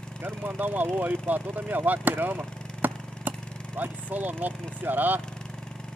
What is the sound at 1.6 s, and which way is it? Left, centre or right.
Vehicle, right.